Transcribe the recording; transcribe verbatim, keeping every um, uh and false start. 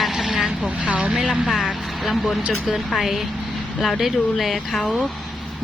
การทำงานของเขาไม่ลำบากลำบนจนเกินไป เราได้ดูแลเขา